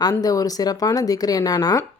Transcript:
அந்த ஒரு சிறப்பான திக்ரு என்னன்னா,